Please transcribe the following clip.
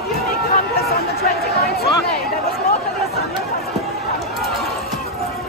Uni campus on the 29th of May. There was more police in Newcastle.